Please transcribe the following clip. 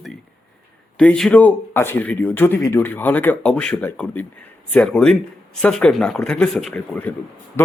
তো এই ছিল আজকের ভিডিও। যদি ভিডিওটি ভালো লাগে অবশ্যই লাইক করে দিন, শেয়ার করে দিন, সাবস্ক্রাইব না করে থাকলে সাবস্ক্রাইব করে ফেলুন।